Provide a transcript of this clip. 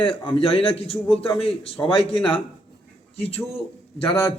আমি জানি না কিছু বলতে আমি সবাই কি না, কিছু যারা।